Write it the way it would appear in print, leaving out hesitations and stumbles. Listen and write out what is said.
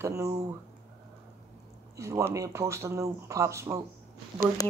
A new, if you want me to post a new Pop Smoke Boogie.